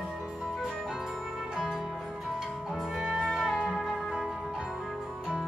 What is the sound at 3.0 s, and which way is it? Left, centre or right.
Music, centre.